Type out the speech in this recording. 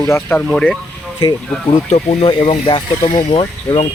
চৌরাস্তার মোড়ে, সে গুরুত্বপূর্ণ এবং ব্যস্ততম মোড় এবং।